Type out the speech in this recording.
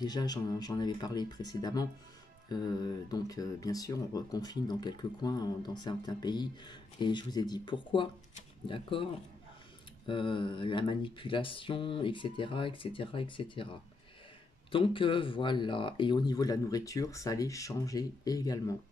Déjà, j'en avais parlé précédemment. Donc, bien sûr, on reconfine dans quelques coins, dans certains pays. Et je vous ai dit pourquoi. D'accord? La manipulation, etc., etc., etc. Donc, voilà. Et au niveau de la nourriture, ça allait changer également.